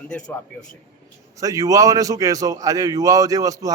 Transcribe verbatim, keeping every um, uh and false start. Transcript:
સંદેશો આપ્યો છે. સર, યુવાઓને શું કહેશો? આજે યુવાઓ જે વસ્તુ